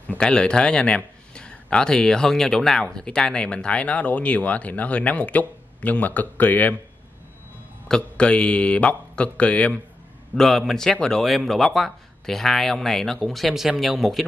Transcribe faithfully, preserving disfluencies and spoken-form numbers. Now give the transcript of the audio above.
Một cái lợi thế nha anh em. Đó thì hơn nhau chỗ nào thì cái chai này mình thấy nó đổ nhiều thì nó hơi nắng một chút, nhưng mà cực kỳ êm, cực kỳ bóc, cực kỳ êm. Đồ mình xét vào độ êm độ bóc á thì hai ông này nó cũng xem xem nhau một chín.